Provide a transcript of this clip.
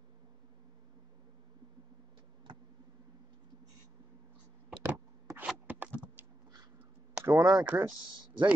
What's going on, Chris? Is that